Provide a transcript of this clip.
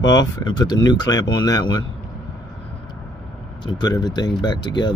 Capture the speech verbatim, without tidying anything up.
Off and put the new clamp on that one and put everything back together.